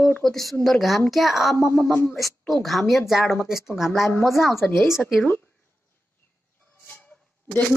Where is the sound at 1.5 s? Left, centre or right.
Left.